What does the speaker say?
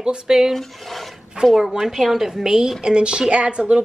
Tablespoon for 1 pound of meat, and then she adds a little